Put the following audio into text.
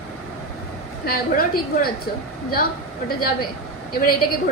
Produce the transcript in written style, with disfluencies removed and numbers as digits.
হ্যাঁ ঘোরাও, ঠিক ঘোরাচ্ছ, যাও, ওটা যাবে। এবার এটাকে।